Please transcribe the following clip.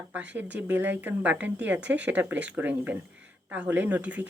পাশের যে bell icon বাটনটি আছে সেটা প্রেস করে নেবেন, তাহলে নোটিফিকেশন।